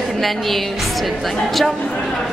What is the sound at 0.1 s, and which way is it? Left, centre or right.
A woman's voice, centre.